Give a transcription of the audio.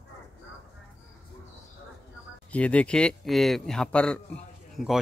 ये देखिए, ये यहाँ पर।